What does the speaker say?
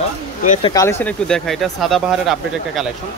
তো একটা কালেকশন একটু দেখা, এটা সাদাবাহারের আপডেট একটা কালেকশন।